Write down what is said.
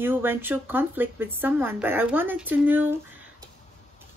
You went through conflict with someone, but I wanted to know.